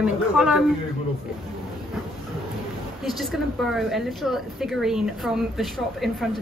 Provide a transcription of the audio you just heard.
Roman column. He's just going to borrow a little figurine from the shop in front of